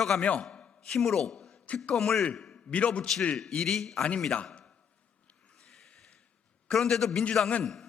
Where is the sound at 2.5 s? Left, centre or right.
Left.